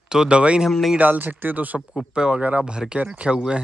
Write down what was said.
तो दवाई हम नहीं डाल सकते, तो सब कुप्पे वगैरह भर के रखे हुए हैं।